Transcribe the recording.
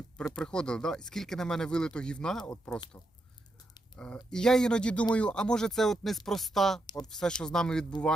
Приходили, да? Скільки на мене вилито гівна, от просто. І я іноді думаю, а може, це от неспроста, от все, що з нами відбувається.